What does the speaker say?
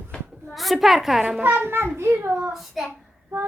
Süper kahraman. Superman değil o. İşte.